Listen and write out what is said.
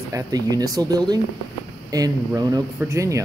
At the Unisel Building in Roanoke, Virginia.